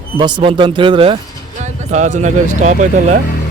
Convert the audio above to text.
Bus ಬಂತಂತ ಹೇಳಿದ್ರೆ ತಾಜ್ನಗರ್ stop ಐತಲ್ಲ.